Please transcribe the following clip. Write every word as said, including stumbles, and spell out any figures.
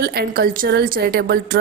And cultural charitable trust.